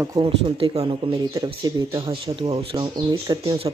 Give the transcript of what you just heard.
आँखों और सुनते कानों को मेरी तरफ से बेतहाशा दुआ सलाम। उम्मीद करती हूँ सब।